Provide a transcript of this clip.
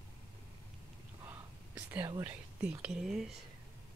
Is that what I think it is?